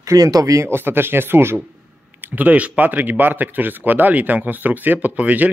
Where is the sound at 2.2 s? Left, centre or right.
Right.